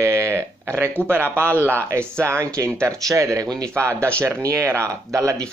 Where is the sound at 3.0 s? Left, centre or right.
Right.